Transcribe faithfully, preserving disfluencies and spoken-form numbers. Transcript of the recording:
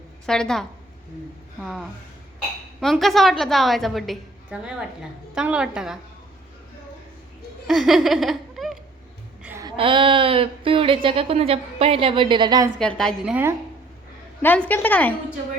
साडे दहा. हां, मग कसा वाटला जावायचा बड्डे? चांगला वाटला. चांगला वाटता का? अं, पिवड्याच्या का कोणाच्या पहिल्या बड्डेला डान्स करता आजीने, है ना? डान्स केलता का नाही?